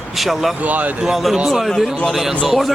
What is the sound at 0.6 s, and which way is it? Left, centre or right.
Speech, right.